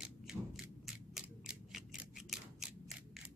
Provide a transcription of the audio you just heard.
(no speech)